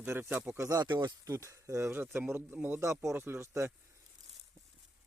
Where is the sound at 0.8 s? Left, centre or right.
Right.